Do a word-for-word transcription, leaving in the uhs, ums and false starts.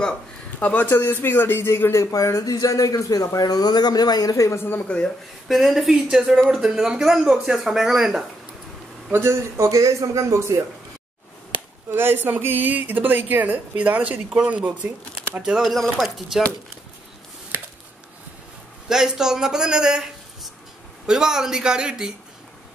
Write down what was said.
അപ്പോൾ ചെറിയ speaker D ജെക്ക് വേണ്ടി പയണ ഡി ജെ വയ്ക്കുന്ന സ്പീക്കർ. പയണ എന്ന് പറഞ്ഞ കമ്പനി ഭയങ്കര ഫേമസ് എന്ന് നമുക്കറിയാം. പിന്നെ അതിന്റെ ഫീച്ചേഴ്സ് ഇവിടെ കൊടുത്തിട്ടുണ്ട്. നമുക്കിത് അൺബോക്സ് ചെയ്യാം, സമയം കളയണ്ട. ഓക്കെ ഗൈസ്, നമുക്ക് അൺബോക്സ് ചെയ്യാം. ഗൈസ്, നമുക്ക് ഈ ഇത് ബ്രേക്ക് ചെയ്യാണ്. അപ്പോൾ ഇതാണ് ശരിക്കുള്ള അൺബോക്സിങ്. മറ്റേത് അവർ നമ്മളെ പറ്റിച്ചാണ്. ഗൈസ്, തുറന്നപ്പോൾ തന്നെ അതെ ഒരു വാറണ്ടി കാർഡ് കിട്ടി.